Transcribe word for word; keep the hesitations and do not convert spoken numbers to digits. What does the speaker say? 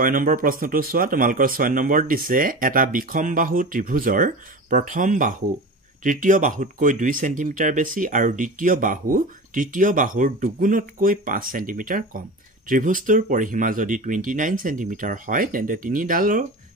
ছয় নম্বৰ প্ৰশ্নটো চোৱা। তোমালোকৰ ছয় নম্বৰ দিছে, এটা বিষম বাহু ত্ৰিভুজৰ প্ৰথম বাহু তৃতীয় বাহুতকৈ দুই চেণ্টিমিটাৰ বেছি আৰু দ্বিতীয় বাহু তৃতীয় বাহুৰ দুগুণতকৈ পাঁচ চেণ্টিমিটাৰ কম। ত্ৰিভুজটোৰ পৰিসীমা যদি twenty nine centimetre হয়, তেন্তে তিনিডালৰ।